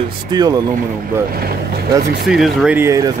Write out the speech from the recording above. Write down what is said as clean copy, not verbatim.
It's steel aluminum, but as you can see, there's radiators.